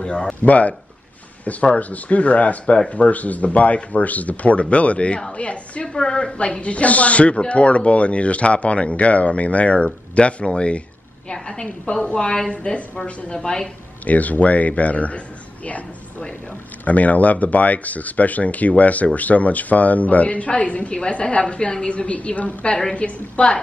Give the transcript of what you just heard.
But as far as the scooter aspect versus the bike versus the portability. No, yeah, super, like you just jump on it. Super portable, and you just hop on it and go. I mean, they are definitely... Yeah, I think boat-wise, this versus a bike is way better. This is the way to go. I mean, I love the bikes, especially in Key West. They were so much fun. But we didn't try these in Key West. I have a feeling these would be even better in Key West. But